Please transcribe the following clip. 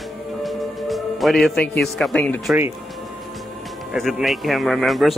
Why do you think he's cutting the tree? Does it make him remember